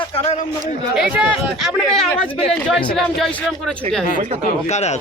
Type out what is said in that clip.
এইটা আপনারা আওয়াজ পেলেন, জয় শ্রীরাম জয় শ্রীরাম করে ছুটে আসবে। কারা?